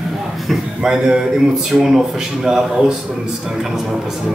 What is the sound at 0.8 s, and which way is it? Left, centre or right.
A man's voice, centre.